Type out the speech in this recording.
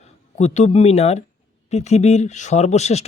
কুতুব মিনার পৃথিবীর সর্বশ্রেষ্ঠ।